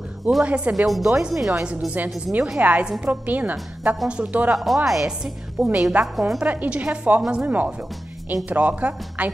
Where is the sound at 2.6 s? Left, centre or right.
Right.